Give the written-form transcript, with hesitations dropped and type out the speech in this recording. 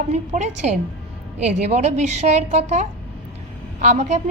আপনি পড়েছেন? এ যে বড় বিস্ময়ের কথা। আমাকে আপনি